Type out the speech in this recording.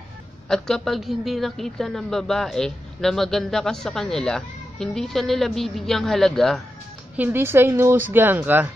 At kapag hindi nakita ng babae na maganda ka sa kanila, hindi ka nila bibigyang halaga. Hindi sa hinuhusgahan ka.